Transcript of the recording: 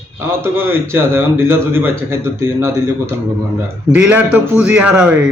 আমার তো কোনো ইচ্ছা আছে, এখন ডিলার যদি বাচ্চা খাদ্য দিয়ে না দিলে কোথাও করবো আমরা? ডিলার তো পুঁজি হারা হয়ে।